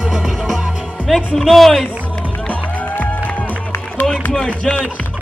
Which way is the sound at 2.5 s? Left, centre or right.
Left.